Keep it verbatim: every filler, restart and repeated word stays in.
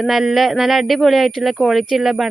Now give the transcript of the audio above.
നല്ല നല്ല അടിപൊളിയായിട്ടുള്ള ക്വാളിറ്റി ഉള്ള.